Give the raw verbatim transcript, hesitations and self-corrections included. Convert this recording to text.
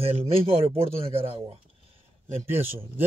Desde el mismo aeropuerto de Nicaragua. Le empiezo.